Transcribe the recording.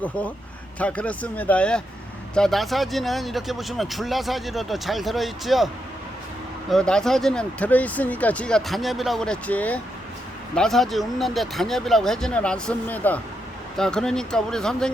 자, 그렇습니다. 예. 자, 나사지는 이렇게 보시면 줄나사지로도 잘 들어있죠. 나사지는 들어있으니까 지가 단엽이라고 그랬지, 나사지 없는데 단엽이라고 하지는 않습니다. 자, 그러니까 우리 선생님.